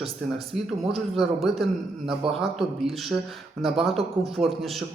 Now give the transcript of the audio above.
Частинах світу можуть заробити набагато більше в набагато комфортніших.